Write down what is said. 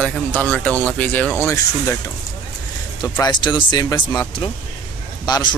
দেখেন দারুণ একটা ওড়না পেয়ে যাবেন, অনেক সুন্দর একটা ওড়না। তো প্রাইসটা তো সেম প্রাইস, মাত্র 1200।